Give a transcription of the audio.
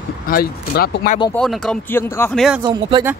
ហើយសម្រាប់ពុកម៉ែបងប្អូននិងក្រុមជាងទាំងអស់គ្នាសូមកុំភ្លេចណា។